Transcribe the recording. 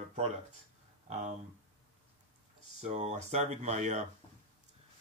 Product. So I start with my